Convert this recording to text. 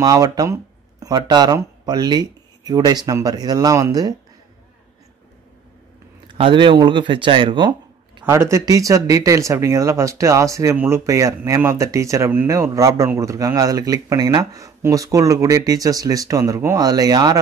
மாவட்டம், வட்டாரம், பள்ளி, யூடைஸ் நம்பர் இதெல்லாம் வந்து அதுவே உங்களுக்கு ஃபெச் ஆகிருக்கும். அடுத்து டீச்சர் டீட்டெயில்ஸ் அப்படிங்கிறதுல ஃபஸ்ட்டு ஆசிரியர் முழு பெயர், name of the teacher அப்படின்னு ஒரு ட்ராப் டவுன் கொடுத்துருக்காங்க. அதில் கிளிக் பண்ணிங்கன்னா உங்கள் ஸ்கூலில் கூடிய டீச்சர்ஸ் லிஸ்ட் வந்திருக்கும். அதில் யாரை